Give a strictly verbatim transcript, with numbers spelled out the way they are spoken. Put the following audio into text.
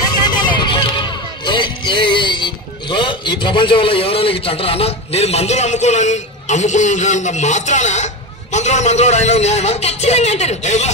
ఏ ఏ ఏ, ఇగో ఈ ప్రపంచంలో ఎవరైనా ఇట్లా అంటారా అన్న? నేను మందులు అమ్ముకోనని అమ్ముకున్నంత మాత్రాన మందులోడు మందులోడు అయినా న్యాయమా? ఖచ్చితంగా అంటారు. ఏగో.